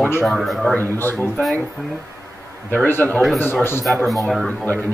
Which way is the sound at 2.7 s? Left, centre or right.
Left.